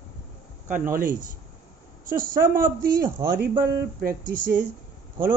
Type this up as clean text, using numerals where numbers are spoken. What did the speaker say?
का knowledge. So some of the horrible practices followed.